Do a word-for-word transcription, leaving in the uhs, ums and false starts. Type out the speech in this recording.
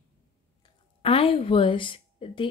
I was the